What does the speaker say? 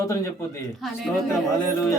స్తోత్రం చెప్పుద్ది. స్తోత్రం, హల్లెలూయా.